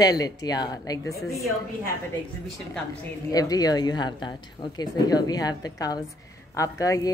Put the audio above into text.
Sell it, yeah. Like this is Every year we have an exhibition come sale here. Every year you have that. Okay, so here we have the cows. आपका ये